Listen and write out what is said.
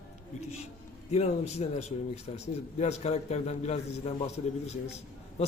Müthiş. Dilan Hanım, siz neler söylemek istersiniz? Biraz karakterden, biraz diziden bahsedebilirseniz.